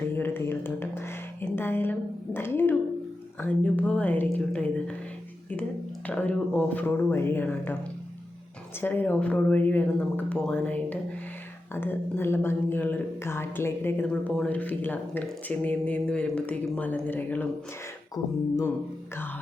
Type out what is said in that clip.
ഈ ഒരു തേയിലത്തോട്ടം. എന്തായാലും നല്ലൊരു അനുഭവമായിരിക്കും കേട്ടോ ഇത്. ഇത് ഒരു ഓഫ് റോഡ് വഴിയാണ് കേട്ടോ. ചെറിയൊരു ഓഫ് റോഡ് വഴി വേണം നമുക്ക് പോകാനായിട്ട്. അത് നല്ല ഭംഗിയുള്ളൊരു കാട്ടിലേക്കൊക്കെ നമ്മൾ പോകണ ഒരു ഫീലാണ്. ഇങ്ങനെ ചെന്ന് ചെന്ന് ചെന്ന് വരുമ്പോഴത്തേക്കും മലനിരകളും കുന്നും.